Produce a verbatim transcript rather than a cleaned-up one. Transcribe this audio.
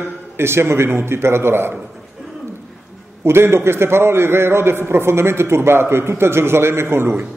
E siamo venuti per adorarlo. Udendo queste parole, il re Erode fu profondamente turbato e tutta Gerusalemme con lui.